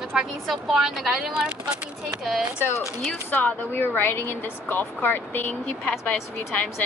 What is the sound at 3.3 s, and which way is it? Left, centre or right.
Speech, left.